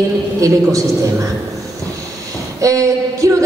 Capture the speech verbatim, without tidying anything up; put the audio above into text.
El ecosistema. Eh, quiero